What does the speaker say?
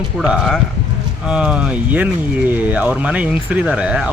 ಕೂಡ ಏನು ಈ ಅವ್ರ ಮನೆ ಹೆಂಗಸ್ರಿದ್ದಾರೆ.